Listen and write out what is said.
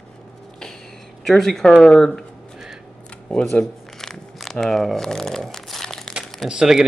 Jersey card was a instead of getting